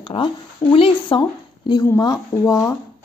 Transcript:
و les sons اللي هما وا.